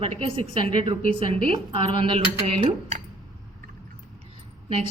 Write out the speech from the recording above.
ఇప్పటికే 600 రూపీస్ అండి, 600 రూపాయలు. నెక్స్ట్.